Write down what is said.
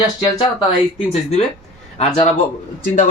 Industrial চান তারা এই 3 সাইজ দিবে। আর যারা চিন্তা।